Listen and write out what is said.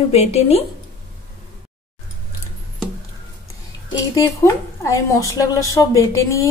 বেটে নিই। এই দেখুন, আমি মশলাগুলো সব বেটে নিয়ে।